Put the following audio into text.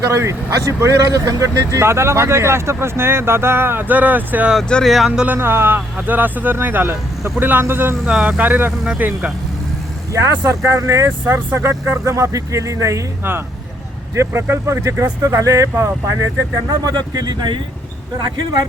करावी अशी बळीराजा संघटनेची मागणी दादाला माझा एक आहे. लास्ट प्रश्न आहे. दादा, जर हे आंदोलन जर असं जर नाही झालं तर पुढील आंदोलन कार्य रखण्यात येईल का? या सरकारने सरसगट कर्जमाफी केली नाही. जे प्रकल्प जे ग्रस्त झाले पाण्याचे त्यांना मदत केली नाही, तर अखिल भारतीय.